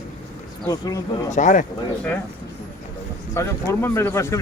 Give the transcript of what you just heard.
Sponsorumuz bu mu? Çare. He? Sadece forma mı verdi başka bir